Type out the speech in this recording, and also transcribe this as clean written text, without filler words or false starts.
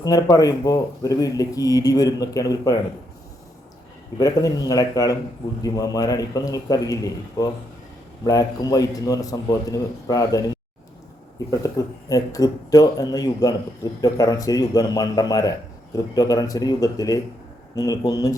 അങ്ങനെ പറയുമ്പോൾ ഇവർ വീട്ടിലേക്ക് ED വരും എന്നൊക്കെയാണ് ഇവർ പറയണത്. ഇവരൊക്കെ നിങ്ങളെക്കാളും ബുദ്ധിമാന്മാരാണ്. ഇപ്പം നിങ്ങൾക്കറിയില്ലേ, ഇപ്പോൾ ബ്ലാക്കും വൈറ്റും എന്ന് പറഞ്ഞ സംഭവത്തിന് പ്രാധാന്യം ഇപ്പോഴത്തെ ക്രിപ്റ്റോ എന്ന യുഗമാണ്. ഇപ്പോൾ ക്രിപ്റ്റോ കറൻസിയുടെ യുഗമാണ്. മണ്ടന്മാരെ, ക്രിപ്റ്റോ കറൻസിയുടെ യുഗത്തിൽ നിങ്ങൾക്കൊന്നും.